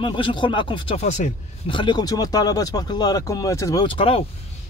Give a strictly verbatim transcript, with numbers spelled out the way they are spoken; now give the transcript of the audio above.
ما نبغيش ندخل معكم في التفاصيل، نخليكم نتوما الطلبات تبارك الله راكم تتبغيو تقراو.